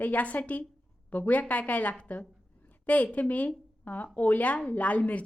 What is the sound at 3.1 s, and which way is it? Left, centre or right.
A woman's voice, left.